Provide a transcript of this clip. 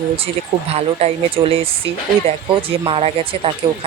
বলছি যে খুব ভালো টাইমে চলে এসেছি। ওই দেখো যে মারা গেছে তাকে ওখানে।